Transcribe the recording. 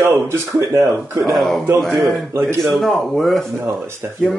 Just quit now. Quit now. Don't do it. Like, it's not worth it. No, it's definitely